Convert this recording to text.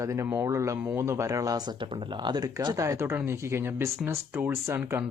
അതിന്റെ മുകളിലുള്ള മൂന്ന് വരകള സെറ്റപ്പ് ഉണ്ടല്ലോ, അതെടുക്കുക. താഴത്തോട്ടാണ് നീക്കി കഴിഞ്ഞാൽ business tools and